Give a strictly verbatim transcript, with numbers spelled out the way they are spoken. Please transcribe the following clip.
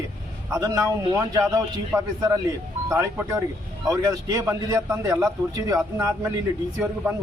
ಅದನ್ನ ನಾವು Mohan Jadhav chief officer ಅಲ್ಲಿ ತಾಳಿಕೋಟೆ ಅವ್ರಿಗೆ ಅವ್ರಿಗೆ ಅದು ಸ್ಟೇ ಬಂದಿದೆ ಅಂತಂದು ಎಲ್ಲ ತೋರಿಸಿದ್ವಿ. ಅದನ್ನ ಆದ್ಮೇಲೆ ಇಲ್ಲಿ ಡಿ ಸಿ ಅವ್ರಿಗೆ ಬಂದು.